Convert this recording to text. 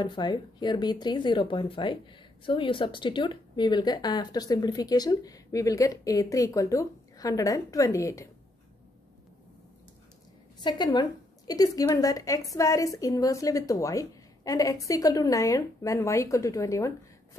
5, here B3 0.5. So you substitute, we will get, after simplification, we will get A3 equal to 128. Second one, it is given that x varies inversely with y and x equal to 9 when y equal to 21.